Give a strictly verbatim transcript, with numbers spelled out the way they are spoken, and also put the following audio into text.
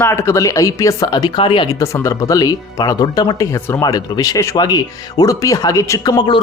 ಕರ್ನಾಟಕದಲ್ಲಿ I P S ಅಧಿಕಾರಿಯಾಗಿದ್ದ ಸಂದರ್ಭದಲ್ಲಿ ಬಹಳ ದೊಡ್ಡ ಮಟ್ಟಿಗೆ ಹೆಸರು ಮಾಡಿದ್ರು. ವಿಶೇಷವಾಗಿ ಉಡುಪಿ ಹಾಗೆ ಚಿಕ್ಕಮಗಳೂರು.